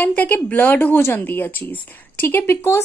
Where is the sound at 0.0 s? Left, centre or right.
Left.